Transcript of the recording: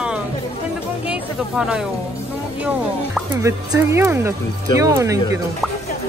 핸드폰 케이스도 팔아요. 너무 귀여워. めっちゃ귀여운다. 귀여우는けど。